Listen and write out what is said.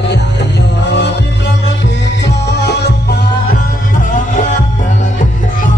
Ya.